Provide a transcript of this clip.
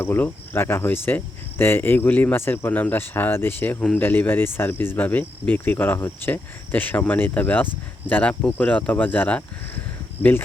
গুলো রাখা হয়েছে। তো এইগুলি মাছের পোনা আমরা সারা দেশে হোম ডেলিভারি সার্ভিসভাবে বিক্রি করা হচ্ছে। তো সম্মানিত ব্যাস, যারা পুকুরে অথবা যারা বিল।